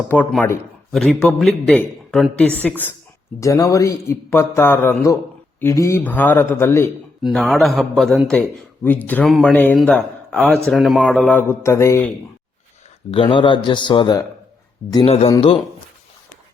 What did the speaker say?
Support ಮಾಡಿ. Republic day 26 ಜನವರಿ 26ರಂದು ಇಡೀ ಭಾರತದಲ್ಲಿ ನಾಡಹಬ್ಬದಂತೆ ವಿಜೃಂಭಣೆಯಿಂದ ಆಚರಣೆ ಮಾಡಲಾಗುತ್ತದೆ. ಗಣರಾಜ್ಯೋತ್ಸವದ ದಿನದಂದು.